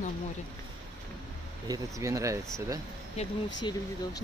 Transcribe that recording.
На море. И это тебе нравится, да? Я думаю, все люди должны.